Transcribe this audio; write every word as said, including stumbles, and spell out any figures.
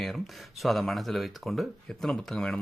ஏறும். ஸோ அதை மனசில் வைத்துக்கொண்டு எத்தனை புத்தகம் வேணுமோ.